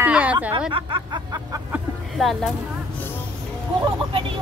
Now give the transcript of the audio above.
Iya, saud. Lalang. Kuko ko pwede.